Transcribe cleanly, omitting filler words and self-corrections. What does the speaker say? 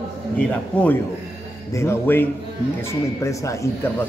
Y el apoyo de Huawei, que es una empresa internacional.